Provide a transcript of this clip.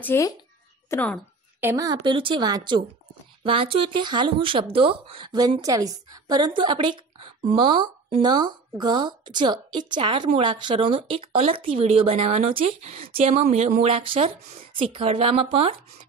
છે 3. એમાં આપેલું છે વાંચો. વાંચો એટલે હાલ હું શબ્દો વંચાવીશ, પરંતુ આપણે મ, ન, ગ, જ એ ચાર મૂળાક્ષરોનો એક અલગથી વિડીયો બનાવવાનો છે, જેમાં મૂળાક્ષર શીખવાડવામાં પણ.